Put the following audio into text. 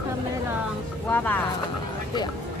Watermelon guava. 对啊。